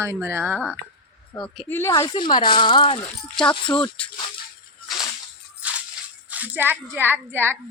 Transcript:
ಮಾವಿನ ಮರ, ಓಕೆ. ಇಲ್ಲಿ ಹಲಸಿನ ಮರ. Jack fruit. Jack, Jack, Jack.